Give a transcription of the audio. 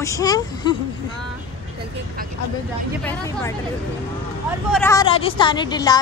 खुश हैं? हाँ, चल के खा के अब जाएंगे, पैसे ही बांट रहे। और वो रहा राजस्थानी।